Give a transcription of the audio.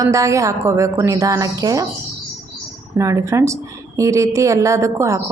ಒಂದಾಗಿ ಹಾಕ್ಕೋಬೇಕು ನಿಧಾನಕ್ಕೆ. ನೋಡಿ ಫ್ರೆಂಡ್ಸ್, ಈ ರೀತಿ ಎಲ್ಲದಕ್ಕೂ.